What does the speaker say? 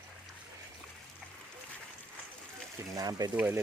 กินน้ำไปด้วยเล่น